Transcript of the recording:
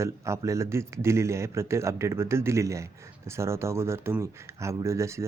आपल्याला दिलेली आहे, प्रत्येक अपडेटबद्दल दिलेली आहे. तर सर्वात अगोदर तुम्ही हा व्हिडिओ जास्तीत